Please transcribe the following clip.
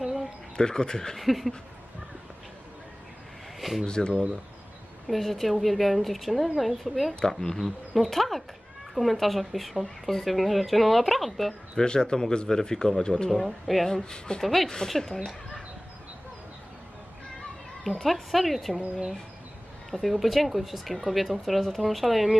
Tylko tyle. Bym zjadł loda. Wiesz, że cię uwielbiają dziewczyny na YouTubie? Tak, mhm. No tak! W komentarzach piszą pozytywne rzeczy, no naprawdę. Wiesz, że ja to mogę zweryfikować łatwo. No, wiem. No to wejdź, poczytaj. No tak, serio ci mówię. Dlatego podziękuj wszystkim kobietom, które za tobą szaleją.